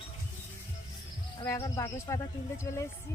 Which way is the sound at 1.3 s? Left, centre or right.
Centre.